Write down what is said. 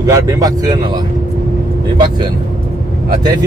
Lugar bem bacana lá. Bem bacana. Até vi.